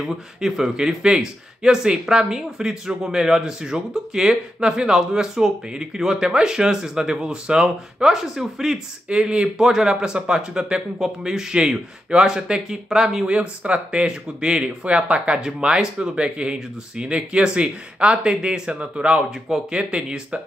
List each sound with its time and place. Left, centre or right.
0.0 s speech: centre
9.1 s speech: centre
13.3 s speech: right